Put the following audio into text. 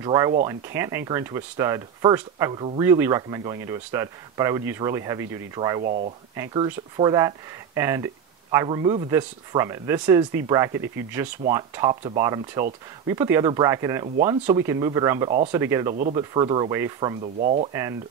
Drywall and can't anchor into a stud, first, I would really recommend going into a stud, but I would use really heavy duty drywall anchors for that. And I removed this from it. This is the bracket if you just want top to bottom tilt. We put the other bracket in it, one so we can move it around, but also to get it a little bit further away from the wall and